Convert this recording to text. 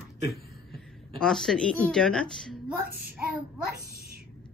Austin eating donuts? Rush and rush.